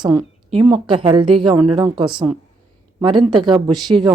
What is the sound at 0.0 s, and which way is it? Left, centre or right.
Speech, centre.